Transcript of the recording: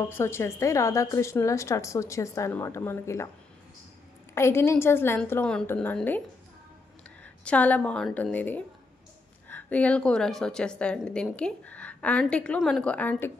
వచ్చేస్తాయి. రాధాకృష్ణుల స్టడ్స్ వచ్చేస్తాయి అనమాట మనకి. ఇలా 18 ఇంచెస్ లెంత్లో ఉంటుందండి. చాలా బాగుంటుంది ఇది. రియల్ కోరల్స్ వచ్చేస్తాయండి దీనికి. యాంటిక్లో మనకు యాంటిక్.